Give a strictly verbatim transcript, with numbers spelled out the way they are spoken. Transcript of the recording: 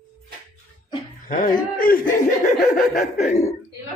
Hi.